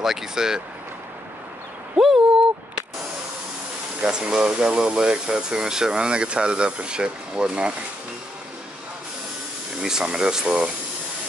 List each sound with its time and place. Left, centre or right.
0.0 s speech: centre
2.0 s speech: centre
4.0 s speech: centre
9.8 s speech: centre